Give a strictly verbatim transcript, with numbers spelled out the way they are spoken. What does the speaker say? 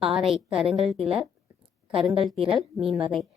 பாறை கருங்கல் திரள் கருங்கல் திரள் மீன் வகை.